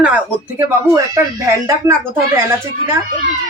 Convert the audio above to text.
না, ওর থেকে বাবু একটা ভ্যান ডাক না, কোথাও ভ্যান আছে কিনা।